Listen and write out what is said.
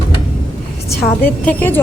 ছাদের থেকে।